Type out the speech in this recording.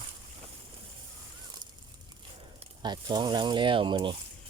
พลาดสองหลังแล้วมื้อนี้